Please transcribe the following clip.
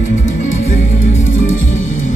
(no speech)